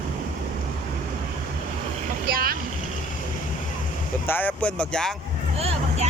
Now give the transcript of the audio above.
บักยาง สุดท้ายแอปเปิลบักยาง เออบักยา